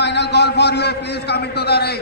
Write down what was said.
Final call for you, please come into the ring.